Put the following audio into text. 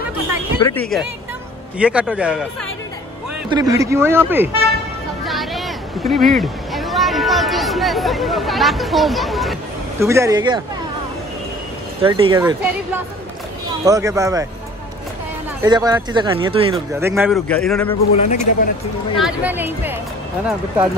फिर ठीक है, ये कट हो जाएगा। इतनी भीड़ क्यों है यहाँ पे? सब जा रहे हैं। इतनी भीड़। Everyone for Christmas back home. तू भी जा रही है क्या? चल ठीक है फिर, okay bye bye. ये जापान अच्छी जगह नहीं है, तू यहीं रुक जा। देख मैं भी रुक गया, इन्होंने मेरे को बोला ना कि जापान अच्छी जगह है, ताजमहल यहीं पे है। है ना, फिर ताजमहल।